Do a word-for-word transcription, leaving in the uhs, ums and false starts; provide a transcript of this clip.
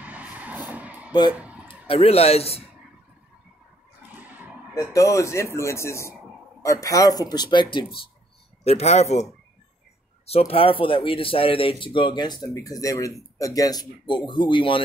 But I realized that those influences are powerful perspectives. They're powerful. So powerful that we decided they to go against them because they were against who we wanted.